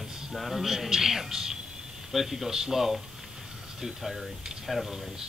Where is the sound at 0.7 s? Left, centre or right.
Centre.